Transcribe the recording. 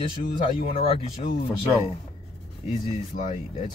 Your shoes how you want to rock your shoes. For sure. It's just like that.